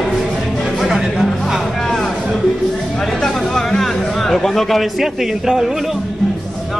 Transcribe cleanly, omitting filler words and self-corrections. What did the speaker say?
Después no alentás más. Alentás cuando va ganando, hermano. Pero cuando cabeceaste y entraba el bolo. No.